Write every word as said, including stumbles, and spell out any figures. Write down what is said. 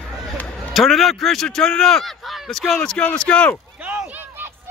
Turn it up, Christian. Turn it up. Let's go, let's go, let's go. Go.